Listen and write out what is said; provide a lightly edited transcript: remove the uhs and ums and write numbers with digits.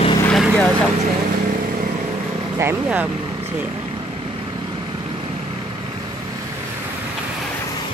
5 giờ xong sẽ 8 giờ sẽ.